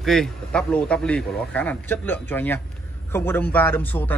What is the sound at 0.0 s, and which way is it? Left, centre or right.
A man's voice, centre.